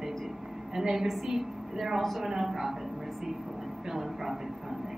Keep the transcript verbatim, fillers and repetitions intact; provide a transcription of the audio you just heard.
They do. And they receive, they're also a nonprofit and receive philanthropic funding.